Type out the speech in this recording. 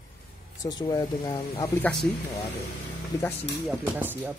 Sesuai dengan aplikasi. Waduh, aplikasi.